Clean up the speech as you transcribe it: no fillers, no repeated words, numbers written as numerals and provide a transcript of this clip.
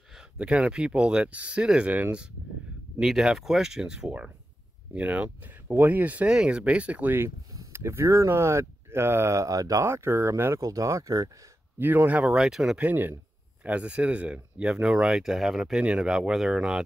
The kind of people that citizens need to have questions for, you know? But what he is saying is basically, if you're not a doctor, a medical doctor, you don't have a right to an opinion as a citizen. You have no right to have an opinion about whether or not